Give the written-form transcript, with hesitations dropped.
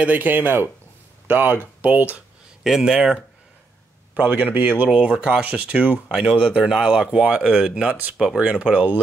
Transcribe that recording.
They came out. Dog, bolt in there. Probably going to be a little overcautious too. I know that they're nylock nuts, but we're going to put a